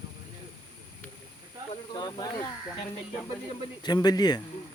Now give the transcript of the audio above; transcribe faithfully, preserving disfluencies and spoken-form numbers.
ചെമ്പല്ലിയെ.